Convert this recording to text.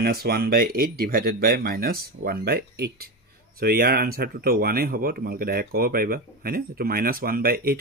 -1 by 8 divided by -1 by 8. So ইয়াৰ আনচাৰটোতো ওৱানেই হ'ব, তোমালোকে direct ক'ব পাৰিবা, হয়নে? এইটো -1 by 8।